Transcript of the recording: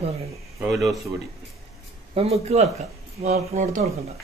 അവലോസ് പൊടി നമുക്ക് വറക്കാം, വറക്കണോടത്ത് വറക്കണ്ട.